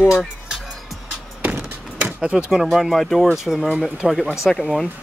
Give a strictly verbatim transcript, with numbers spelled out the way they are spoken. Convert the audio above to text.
That's what's gonna run my doors for the moment until I get my second one.